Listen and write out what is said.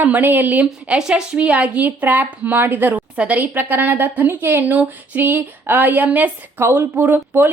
ಮನೆಯಲ್ಲಿ ಯಶಸ್ವಿಯಾಗಿ ಟ್ರ್ಯಾಪ್ ಮಾಡಿದರು. ಸದರಿ ಪ್ರಕರಣದ ತನಿಖೆಯನ್ನು ಶ್ರೀ MS Kaulpur.